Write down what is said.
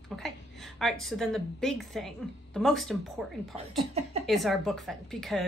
Okay. All right. So then the big thing, the most important part is our Bookvent, because